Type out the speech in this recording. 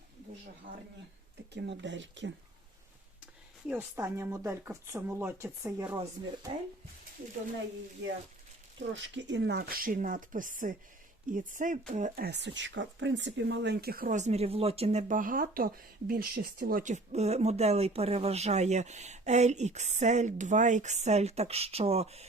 Дуже гарні такі модельки. І остання моделька в цьому лоті — це є розмір L. І до неї є трошки інакші надписи. І це есочка. В принципі, маленьких розмірів в лоті небагато. Більшість лотів моделей переважає L, XL, 2XL, так що.